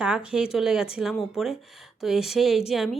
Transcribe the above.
চা খেয়ে চলে গেছিলাম ওপরে। তো এসে এই যে আমি।